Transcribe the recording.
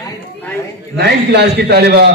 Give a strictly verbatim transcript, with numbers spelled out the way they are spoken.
Ninth class की तालिबा।